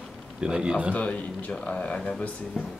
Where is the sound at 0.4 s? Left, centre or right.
Centre.